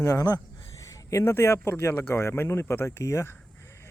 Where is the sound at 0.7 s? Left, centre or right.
Left.